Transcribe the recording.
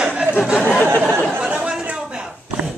What I want to know about.